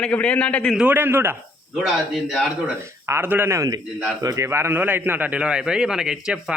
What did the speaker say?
మనకి ఇప్పుడు ఏంటంటే దీని దూడేం దూడ? దూడ దీని ఆడదూడనే. ఆరుదూడనే ఉంది. దీని ఆడదూడ. ఓకే, వారం రోజులు అవుతుందట డెలివరీ అయిపోయి. మనకి హెచ్ఎఫ్.